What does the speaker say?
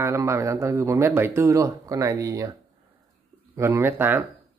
53 18 84, 1m74 thôi. Con này thì gần 1m8.